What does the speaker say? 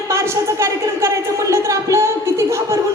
बारशाचा कार्यक्रम करायचं म्हणलं तर आपलं किती घाबरगुंडी.